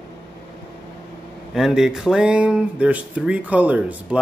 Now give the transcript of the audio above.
And they claim there's three colors, black,